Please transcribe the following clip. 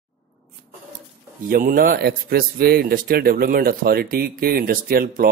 Yamuna expressway industrial development authority के industrial plot.